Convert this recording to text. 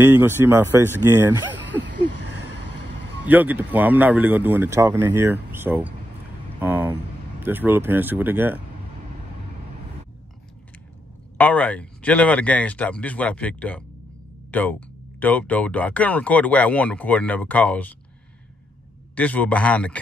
Then you're gonna see my face again. Y'all get the point. I'm not really gonna do any talking in here. So let's roll up here and see what they got. All right, just left out the GameStop. This is what I picked up. Dope, dope, dope, dope. I couldn't record the way I wanted to record it because this was behind the